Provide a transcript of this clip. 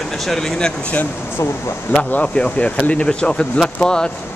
عندنا شغله هناك مشان تصور. لحظة، okay، خليني بس اخذ لقطات.